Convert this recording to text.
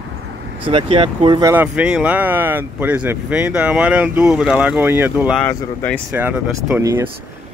Essa daqui é a curva, ela vem lá, por exemplo, vem da Maranduba, da Lagoinha, do Lázaro, da Enseada das Toninhas.